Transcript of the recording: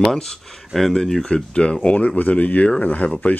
Months, and then you could own it within a year and have a place.